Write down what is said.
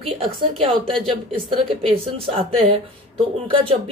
कि अक्सर क्या होता है, जब इस तरह के पेशेंट्स आते हैं तो उनका जब भी